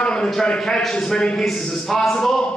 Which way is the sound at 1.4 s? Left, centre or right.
Centre.